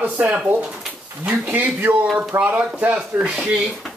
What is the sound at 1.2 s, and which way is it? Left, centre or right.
Speech, right.